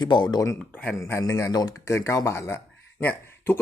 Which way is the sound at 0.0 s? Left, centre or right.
Left.